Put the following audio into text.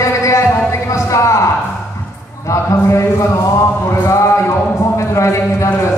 上げて乗ってきました。中村優香のこれが4本目のライディングになる。